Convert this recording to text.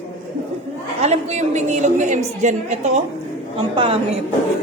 Alam ko yung binilog ni Ems dyan. Ito oh, ang pangit.